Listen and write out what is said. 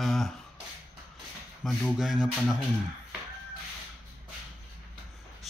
Madugay nga panahon.